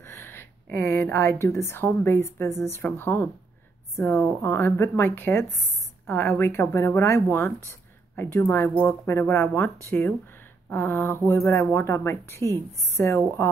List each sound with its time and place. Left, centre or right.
0.0 s a woman's voice: left